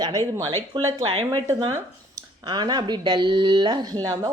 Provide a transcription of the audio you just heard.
ஆனால் இது மலைக்குள்ளே கிளைமேட்டு தான். ஆனால் அப்படி டல்லாக இல்லாமல்.